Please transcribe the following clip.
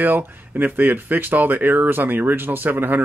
And if they had fixed all the errors on the original 700